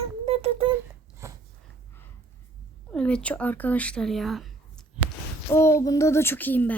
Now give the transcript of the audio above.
Evet çok arkadaşlar ya. Oo, bunda da çok iyiyim ben.